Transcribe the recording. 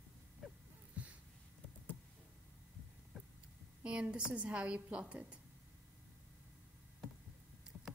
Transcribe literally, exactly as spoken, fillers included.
And this is how you plot it.